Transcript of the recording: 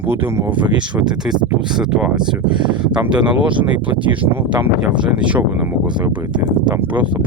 Будемо вирішувати ту ситуацію. Там, де наложений платіж, ну, там я вже нічого не можу зробити. Там просто.